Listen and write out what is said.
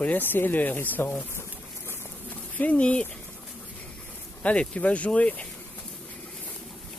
Faut laisser le hérisson. Fini. Allez, tu vas jouer.